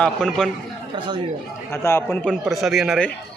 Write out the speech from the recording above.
आता आपण पण प्रसाद घेणार आहे.